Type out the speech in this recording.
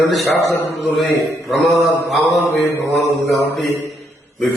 అంటే షార్ట్ సర్క్యూట్తోనే ప్రమాదాలు పోయే ప్రమాదం ఉంది కాబట్టి. మీరు.